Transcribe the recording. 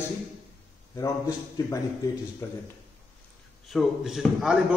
See, around this tympanic plate is present. So this is all about.